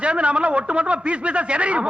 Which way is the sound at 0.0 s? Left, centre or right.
Right.